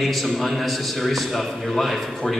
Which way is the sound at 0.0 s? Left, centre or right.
Centre.